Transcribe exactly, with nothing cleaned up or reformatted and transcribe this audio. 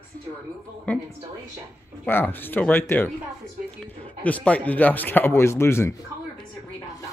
To removal and installation. Wow, still right there. Despite the Dallas Cowboys losing. Call or visit Rebath.